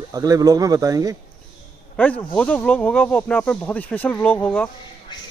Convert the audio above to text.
अगले व्लॉग में बताएंगे। गाइस वो जो व्लॉग होगा वो अपने आप में बहुत स्पेशल व्लॉग होगा।